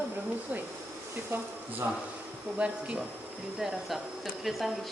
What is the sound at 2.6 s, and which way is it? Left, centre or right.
Speech, centre.